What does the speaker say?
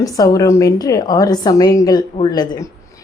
சௌரம் என்று 6 சமயங்கள் உள்ளது.